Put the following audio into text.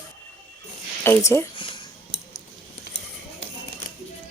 এই যে।